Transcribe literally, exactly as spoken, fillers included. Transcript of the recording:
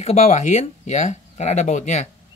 Kebawahin ya, kan ada bautnya.